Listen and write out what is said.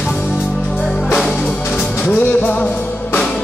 Chyba.